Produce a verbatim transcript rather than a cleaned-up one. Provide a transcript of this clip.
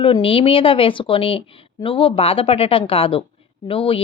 నీ మీద వేసుకొని నువ్వు బాధపడటం కాదు. నువ్వు.